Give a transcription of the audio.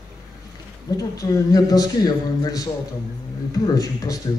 Ну тут нет доски, я бы нарисовал там эпюры очень простые.